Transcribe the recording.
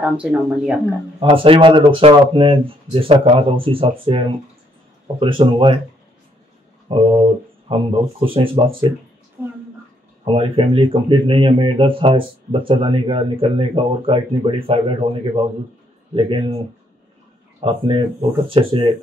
आराम से नॉर्मली आपका। हाँ सही बात है डॉक्टर साहब, आपने जैसा कहा था उसी हिसाब से ऑपरेशन हुआ है और हम बहुत खुश हैं इस बात से। हमारी फैमिली कंप्लीट नहीं है, हमें डर था इस बच्चादानी का निकलने का और का इतनी बड़ी फाइब्रॉइड होने के बावजूद, लेकिन आपने बहुत अच्छे से।